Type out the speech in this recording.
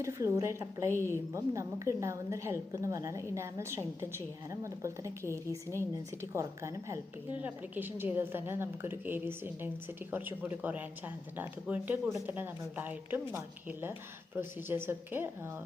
ഒരു fluoride apply ചെയ്യുമ്പം നമുക്ക് ഉണ്ടാകുന്ന ഒരു ഹെൽപ്പ് എന്ന് പറഞ്ഞാൽ ഇനാമൽ സ്ട്രെങ്തൻ ചെയ്യാനും അതുപോലെ തന്നെ കേരീസിനെ ഇൻറ്റൻസിറ്റി കുറക്കാനും ഹെൽപ്പ് ചെയ്യും. ഒരു ആപ്ലിക്കേഷൻ ചെയ്താൽ തന്നെ നമുക്കൊരു കേരീസ് ഇൻറ്റൻസിറ്റി കുറച്ചും കൂടി കുറയാൻ ചാൻസ് ഉണ്ട്. അതുകൊണ്ട് കൂടെ തന്നെ നമ്മൾ ഡയറ്റും ബാക്കിയുള്ള പ്രൊസീജിയേഴ്സൊക്കെ.